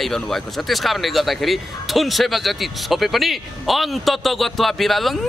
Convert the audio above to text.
आइरहनु भएको छ। त्यस कारणले गर्दाखेरि थुन्सेमा जति छोपे पनि अन्ततोगत्वा बिरालो।